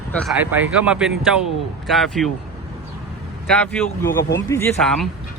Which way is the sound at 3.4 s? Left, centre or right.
Centre.